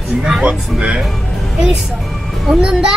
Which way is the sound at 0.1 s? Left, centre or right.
Centre.